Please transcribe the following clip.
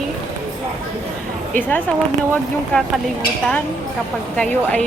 Isa sa wag na wag niyong kakalimutan kapag kayo ay